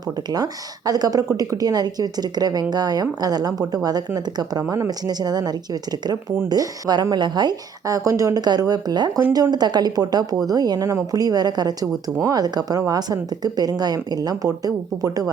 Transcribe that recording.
போட்டுக்கலாம். அதுக்கப்புறம் குட்டி குட்டியாக நறுக்கி வச்சுருக்கிற வெங்காயம் அதெல்லாம் போட்டு வதக்குனதுக்கு அப்புறமா நம்ம சின்ன சின்னதாக நறுக்கி வச்சுருக்கிற பூண்டு, வரமிளகாய், கொஞ்சோண்டு கருவேப்பிலை, கொஞ்சோண்டு தக்காளி போட்டால் போதும். ஏன்னா நம்ம புளி வேறு கரைச்சி ஊற்றுவோம். அதுக்கப்புறம் வாசனத்துக்கு பெருங்காயம் எல்லாம் போட்டு உப்பு போட்டு.